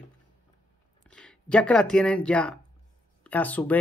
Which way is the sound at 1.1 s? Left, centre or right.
Centre.